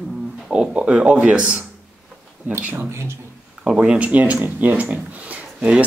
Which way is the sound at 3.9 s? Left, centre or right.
Right.